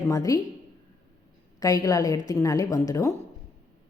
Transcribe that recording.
இது மாதிரி கைகளால் எடுத்திங்கனாலே வந்துடும்.